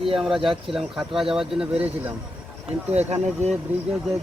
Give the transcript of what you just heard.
দিয়ে আমরা যাচ্ছিলাম, খাতড়া যাওয়ার জন্য বেরিয়েছিলাম, কিন্তু এখানে যে ব্রিজে যে